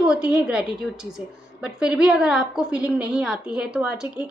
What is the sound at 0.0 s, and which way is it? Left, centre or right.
A woman's voice, centre.